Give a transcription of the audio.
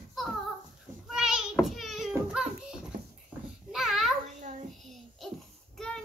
4, 3, 2, 1. Now it's going.